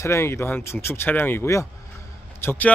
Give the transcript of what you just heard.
차량이기도 한 중축 차량이고요. 적재.